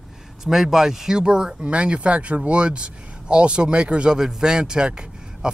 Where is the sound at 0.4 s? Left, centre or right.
Centre.